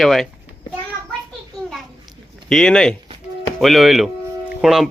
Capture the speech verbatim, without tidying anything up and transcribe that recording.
કહેવાય? એ નહીં, ઓલો ઓલું ખૂણા.